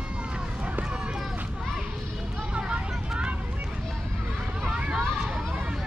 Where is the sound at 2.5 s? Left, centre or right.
Right.